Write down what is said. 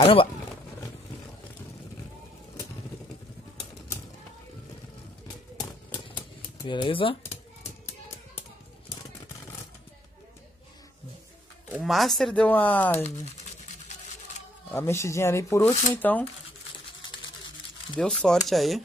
Caramba! Beleza. O Master deu uma mexidinha ali por último, então. Deu sorte aí.